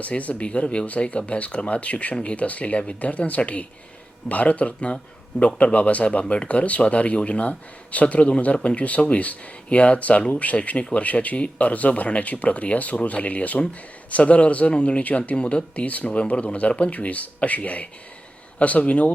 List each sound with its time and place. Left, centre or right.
0.0 s speech: left